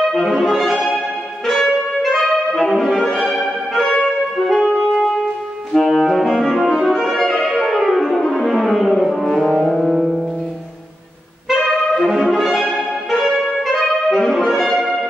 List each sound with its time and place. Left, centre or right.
0.1 s music: centre
3.8 s music: left
4.4 s music: centre
8.3 s brass instrument: centre
9.8 s music: centre
12.3 s music: centre